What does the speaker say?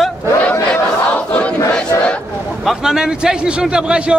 Irgendetwas ausdrücken möchte, macht man eine technische Unterbrechung.